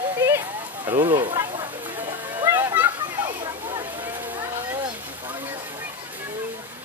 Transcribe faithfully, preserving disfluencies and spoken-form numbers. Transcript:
Ntar dulu.